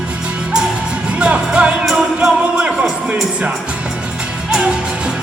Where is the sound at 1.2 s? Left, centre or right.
Right.